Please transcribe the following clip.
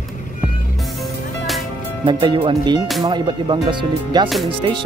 Nagtayuan din ang mga iba't ibang gasoline station.